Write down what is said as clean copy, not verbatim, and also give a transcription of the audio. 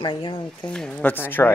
My yarn thing. Let's try.